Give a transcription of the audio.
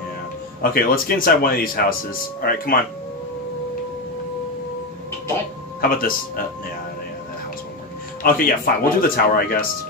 Yeah. Okay, let's get inside one of these houses. Alright, come on. What? How about this? Yeah, that house won't work. Okay, yeah, fine. We'll do the tower, I guess.